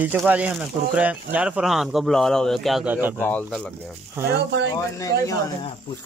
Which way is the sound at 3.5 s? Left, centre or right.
Centre.